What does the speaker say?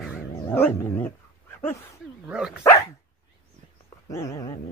Rex.